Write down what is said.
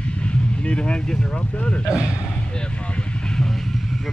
You need a hand getting her up then, or? Yeah, probably.